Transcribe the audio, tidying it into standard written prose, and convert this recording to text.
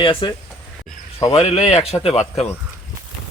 আছে, সবাই লই একসাথে ভাত খাবো।